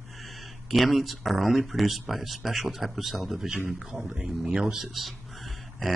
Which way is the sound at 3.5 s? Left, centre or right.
Right.